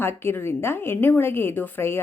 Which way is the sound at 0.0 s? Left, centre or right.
Left.